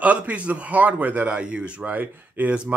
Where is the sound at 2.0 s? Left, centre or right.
Right.